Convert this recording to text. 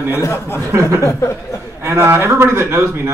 Knuth. And everybody that knows me knows.